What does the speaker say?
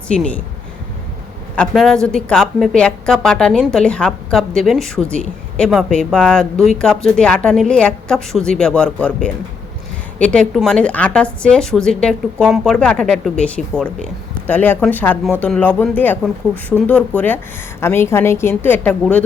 চিনি। আপনারা যদি কাপ মেপে 1 কাপ আটা নিন তাহলে হাফ কাপ দেবেন সুজি এ মাপে, বা 2 কাপ যদি আটা নিলে 1 কাপ সুজি ব্যবহার করবেন। এটা একটু মানে আটার চেয়ে সুজিটা একটু কম পড়বে, আটাটা একটু বেশি পড়বে। তাহলে এখন স্বাদ মতন লবণ দিয়ে এখন খুব সুন্দর করে আমি এখানে কিন্তু একটা গুঁড়ো।